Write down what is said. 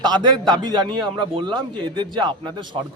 তাদের দাবি জানিয়ে আমরা বললাম যে এদের যে আপনাদের সরকার।